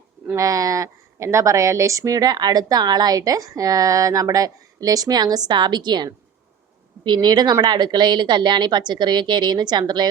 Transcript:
എന്താ പറയുക, ലക്ഷ്മിയുടെ അടുത്ത ആളായിട്ട് നമ്മുടെ ലക്ഷ്മി അങ്ങ് സ്ഥാപിക്കുകയാണ്. പിന്നീട് നമ്മുടെ അടുക്കളയിൽ കല്യാണി പച്ചക്കറിയൊക്കെ എരിയുന്ന ചന്ദ്രലേഖ.